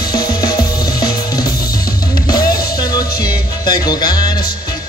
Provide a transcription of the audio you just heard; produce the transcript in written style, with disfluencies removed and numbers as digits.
Y esta noche traigo ganas de